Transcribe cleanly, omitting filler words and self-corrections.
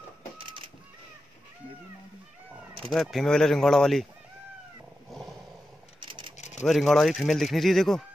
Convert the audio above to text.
अबे फीमेल है रिंगौड़ा वाली, अबे रिंगौड़ा वाली फीमेल दिख नहीं रही देखो।